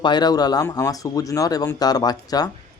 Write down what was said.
পায়রা উড়ালাম আমার সবুজ নর এবং তার বাচ্চা।